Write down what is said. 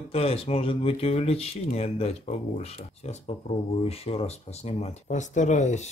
Пытаюсь, может быть, увеличение дать побольше. Сейчас попробую еще раз поснимать. Постараюсь.